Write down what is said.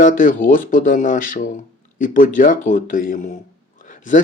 Господа нашого і подякувати Йому за